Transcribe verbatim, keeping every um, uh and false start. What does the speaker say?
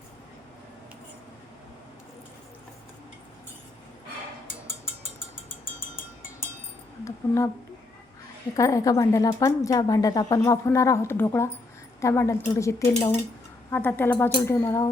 आता पुन्हा एका एका भांड्याला आपण ज्या भांड्यात आपण वाफवणार आहोत ढोकळा त्या भांड्याला थोडेसे तेल लावून आता त्याला बाजूला ठेवणार आहोत.